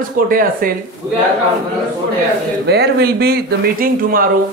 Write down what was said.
कोठे असेल? उद्या कॉन्फरन्स कोठे असेल? Where will be the meeting tomorrow?